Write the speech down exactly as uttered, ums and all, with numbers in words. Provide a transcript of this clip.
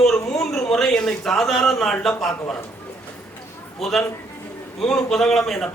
ஒரு மூன்று முறை என்னை சாதாரண நாள்ல பார்க்க வரணும். புதன் மூணு புதன்கிழமை என்ன.